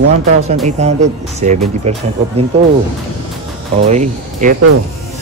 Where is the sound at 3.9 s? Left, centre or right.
Centre.